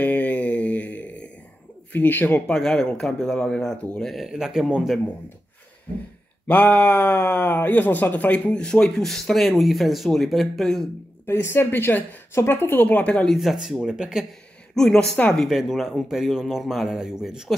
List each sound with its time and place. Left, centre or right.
0.0 s mantra: centre
1.9 s a woman's voice: left
2.4 s speech: centre
4.1 s speech: centre
6.4 s speech: left; by 10.9 s centre
11.2 s a woman's voice: left
13.1 s speech: centre
14.8 s speech: centre
15.4 s speech: centre